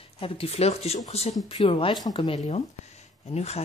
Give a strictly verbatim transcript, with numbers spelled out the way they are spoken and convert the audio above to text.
Heb ik die vleugeltjes opgezet met Pure White van Chameleon. En nu ga